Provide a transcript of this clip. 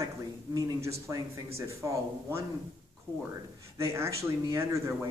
Meaning just playing things that fall one chord. They actually meander their way.